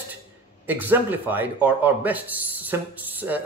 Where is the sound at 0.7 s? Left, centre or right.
Centre.